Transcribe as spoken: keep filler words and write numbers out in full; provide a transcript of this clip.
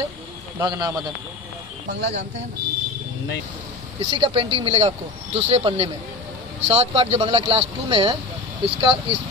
भगना मदन। बांग्ला जानते हैं ना? नहीं। इसी का पेंटिंग मिलेगा आपको दूसरे पन्ने में। सहज पाठ जो बांग्ला क्लास टू में है, इसका इस।